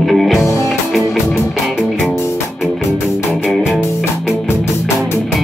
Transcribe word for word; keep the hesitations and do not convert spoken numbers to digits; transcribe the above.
(no speech)